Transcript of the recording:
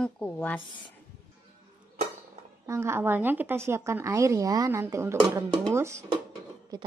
Lengkuas. Langkah awalnya kita siapkan air ya, nanti untuk merebus. Kita